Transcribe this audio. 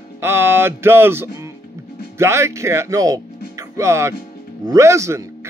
Does resin.